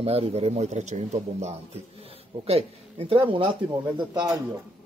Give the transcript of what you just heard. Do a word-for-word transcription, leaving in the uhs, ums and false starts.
Me arriveremo ai trecento abbondanti. Ok, entriamo un attimo nel dettaglio.